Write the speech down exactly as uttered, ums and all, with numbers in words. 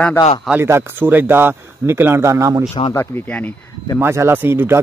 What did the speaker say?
दा हाली तक सूरज दा निकलण दा नामो निशान तक भी क्या नहीं। ते माशाअल्लाह सी।